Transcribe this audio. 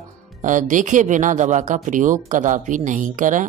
देखे बिना दवा का प्रयोग कदापि नहीं करें।